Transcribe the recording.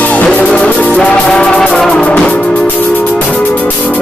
Revolution.